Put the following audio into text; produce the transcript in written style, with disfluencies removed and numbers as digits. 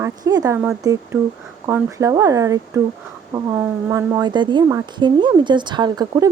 মাখিয়ে তার মধ্যে একটু কর্নফ্লাওয়ার আর একটু ময়দা দিয়ে মাখিয়ে নিয়ে আমি জাস্ট হালকা করে।